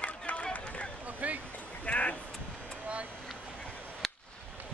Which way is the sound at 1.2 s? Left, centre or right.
Right.